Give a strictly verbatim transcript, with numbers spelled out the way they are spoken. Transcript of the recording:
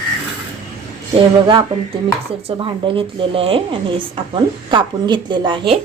ते बघा, आपण ते मिक्सरचं भांडं घेतलेलं आहे आणि आपण कापून घेतलेलं आहे.